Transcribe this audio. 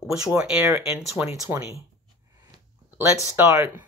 which will air in 2020. Let's start.